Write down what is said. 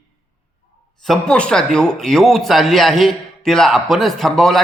संपुष्टात येऊ येऊ चालली आहे. तिला आपणच थांबावं लागेल.